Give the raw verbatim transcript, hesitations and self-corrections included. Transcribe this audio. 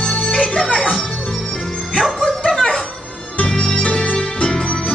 你转来啊！晓君转来啊！